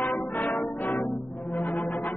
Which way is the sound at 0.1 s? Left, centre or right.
Left.